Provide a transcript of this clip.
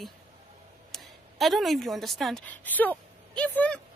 I don't know if you understand. So even